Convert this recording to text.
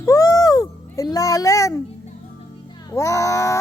Woo! Ilalim! Wow!